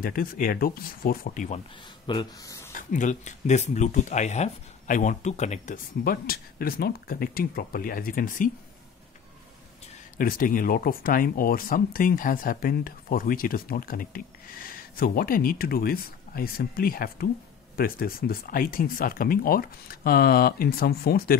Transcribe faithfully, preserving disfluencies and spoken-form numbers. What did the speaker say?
That is Airdopes four forty-one. Well, well, this Bluetooth I have, I want to connect this, but it is not connecting properly. As you can see, it is taking a lot of time or something has happened for which it is not connecting. So what I need to do is I simply have to press this. This I things are coming, or uh, in some phones there